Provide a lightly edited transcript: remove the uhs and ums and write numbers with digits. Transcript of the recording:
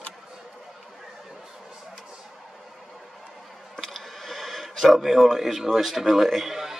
So that'll be all it is with stability.